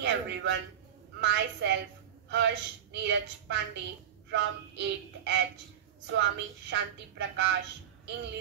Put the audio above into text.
Everyone, myself Harsh Neeraj Pandey from 8th H Swami Shanti Prakash English.